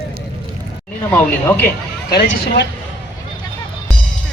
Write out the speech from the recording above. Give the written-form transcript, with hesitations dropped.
ना माऊलीला. ओके, करायची सुरुवात.